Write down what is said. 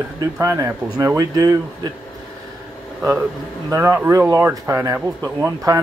Do pineapples. Now we do, they're not real large pineapples, but one pineapple.